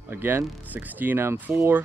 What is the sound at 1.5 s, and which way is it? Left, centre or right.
Speech, centre.